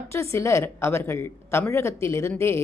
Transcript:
மற்ற சிலர் அவர்கள் தமிழகத்திலிருந்தே.